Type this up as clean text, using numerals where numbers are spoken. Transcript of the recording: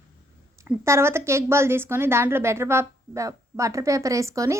తర్వాత cake ball తీసుకొని దాంట్లో బటర్ పేపర్ వేసుకొని.